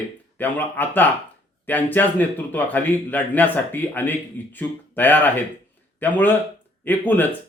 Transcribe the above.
त्यामुळं आता त्यांच्याच नेतृत्वाखाली लढण्यासाठी अनेक इच्छुक तयार आहेत. त्यामुळं एकूणच.